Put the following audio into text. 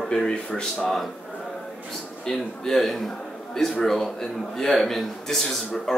Very first time in Israel, and yeah, I mean, this is our